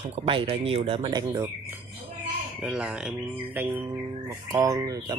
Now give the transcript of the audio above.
Không có bày ra nhiều để mà đăng được, nên là em đăng một con cho.